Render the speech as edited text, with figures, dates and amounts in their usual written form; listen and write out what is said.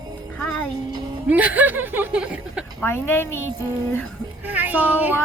Hi. My name is.